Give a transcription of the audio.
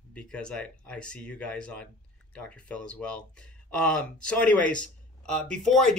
Because I see you guys on Dr. Phil as well. So anyways, before I